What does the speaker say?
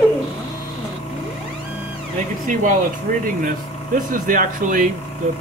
And you can see while it's reading this, this is actually the